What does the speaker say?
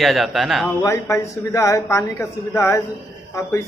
दिया जाता है ना? हाँ, वाईफाई सुविधा है, पानी का सुविधा है आपको।